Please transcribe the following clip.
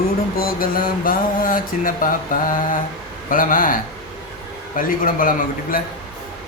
போகலாம் வா சின்ன பாப்பா. போலாமா? பள்ளிக்கூடம் போகலாமா குட்டி பிள்ளை?